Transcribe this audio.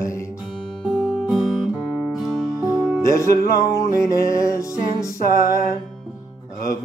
There's a loneliness inside of